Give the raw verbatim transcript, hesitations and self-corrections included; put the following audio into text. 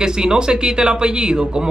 Que si no se quita el apellido, como